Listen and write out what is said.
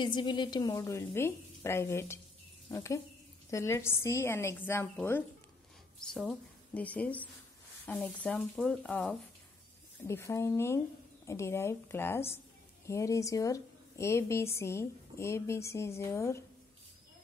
Visibility mode will be private. Okay, so let's see an example. So this is an example of defining a derived class. Here is your ABC. ABC is your